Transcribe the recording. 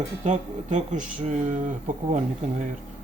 Також пакувальний конвейер.